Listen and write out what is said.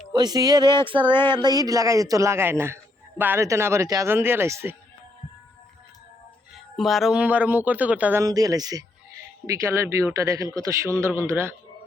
ওই সিয়ে রে একসার রে ইট লাগাই তো লাগায় না, বার হইতে না বার হইতে আজান দিয়ে লাইছে। বারো মু করতে করতে আজান দিয়ে লাইছে। বিকালের ভিউটা দেখেন কত সুন্দর বন্ধুরা।